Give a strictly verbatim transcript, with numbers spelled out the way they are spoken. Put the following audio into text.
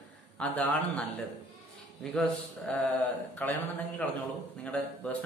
അതാണ് നല്ലത്. Because കളയണമെന്നുണ്ടെങ്കിൽ കളഞ്ഞോളൂ, നിങ്ങളുടെ പേഴ്സണൽ.